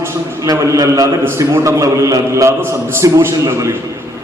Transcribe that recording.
ലെവലിലല്ലാതെ, distributor ലെവലിലല്ലാതെ, sub distribution ലെവലിൽ.